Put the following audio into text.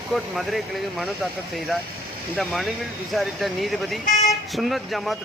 High court Madurai கிளையில் மனு தாக்கல் செய்தார். இந்த மனுவில் விசாரித்த நீதிபதி சுன்னத் ஜமாத்.